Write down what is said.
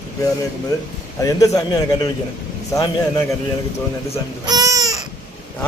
இப்போ யாரும் இருக்கும்போது அது எந்த சாமியாக எனக்கு கண்டுபிடிக்கணும். சாமியாக என்ன கண்டுபிடிக்க எனக்கு தோணும், எந்த சாமி தோணும்.